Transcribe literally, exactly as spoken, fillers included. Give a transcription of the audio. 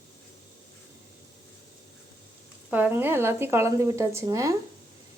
பாருங்கள், எல்லாத்தையும் கலந்து விட்டாச்சுங்க.